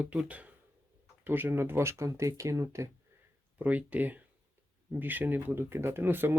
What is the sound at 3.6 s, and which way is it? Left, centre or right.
Speech, centre.